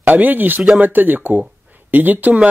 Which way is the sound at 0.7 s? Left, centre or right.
Right.